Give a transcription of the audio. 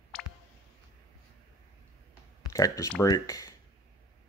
Cactus Break.